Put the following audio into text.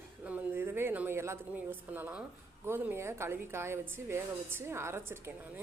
நம்ம இந்த இதுவே நம்ம எல்லாத்துக்குமே யூஸ் பண்ணலாம். கோதுமையை கழுவி காய வச்சு வேக வச்சு அரைச்சிருக்கேன் நான்.